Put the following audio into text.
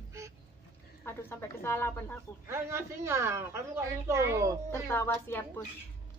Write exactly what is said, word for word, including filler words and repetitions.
Aduh, sampai kesalahan aku. Ayo nasinya, kamu kok itu. Tertawa siap, Bos.